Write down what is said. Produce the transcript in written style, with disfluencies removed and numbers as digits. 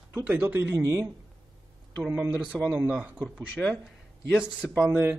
Tutaj do tej linii, którą mam narysowaną na korpusie, jest wsypany